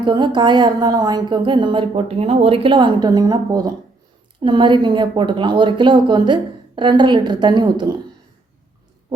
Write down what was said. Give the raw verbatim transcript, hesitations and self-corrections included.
வாங்கிக்கோங்க, காயாக இருந்தாலும் வாங்கிக்கோங்க. இந்த மாதிரி போட்டிங்கன்னா ஒரு கிலோ வாங்கிட்டு வந்தீங்கன்னா போதும். இந்த மாதிரி நீங்கள் போட்டுக்கலாம். ஒரு கிலோவுக்கு வந்து ரெண்டரை லிட்டர் தண்ணி ஊற்றுங்க.